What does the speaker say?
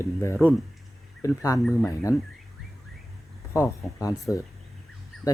เป็นวัยรุ่น เป็นพรานมือใหม่นั้น พ่อของพรานเสิร์ช ได้